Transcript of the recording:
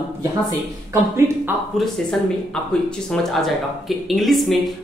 यहाँ से कंप्लीट आप पूरे सेशन में आपको एक चीज समझ आ जाएगा कि इंग्लिश में।